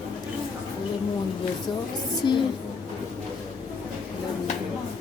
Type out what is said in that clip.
Лимон без акції. Лимон.